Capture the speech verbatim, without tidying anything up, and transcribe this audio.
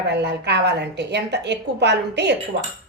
వెళ్ళాలి కావాలంటే. ఎంత ఎక్కువ పాలు ఉంటే ఎక్కువ.